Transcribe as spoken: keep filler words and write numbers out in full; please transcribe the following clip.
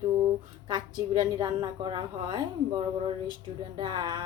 কাচ্চি বিরিয়ানি রান্না করা হয় বড় বড় রেস্টুরেন্টে।